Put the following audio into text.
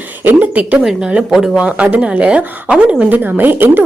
என்ன திட்டம் வேணாலும் போடுவான். அதனால அவனை வந்து நாம எந்த